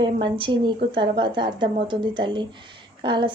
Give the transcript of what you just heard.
మంచి నీకు తర్వాత అర్థమవుతుంది తల్లి. కాల.